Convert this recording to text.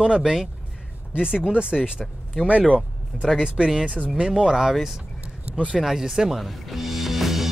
Bem de segunda a sexta. E o melhor, entrega experiências memoráveis nos finais de semana.